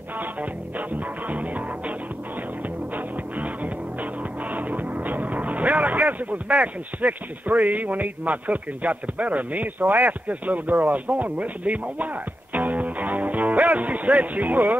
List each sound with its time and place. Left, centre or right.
0.2 s music: right
3.3 s music: right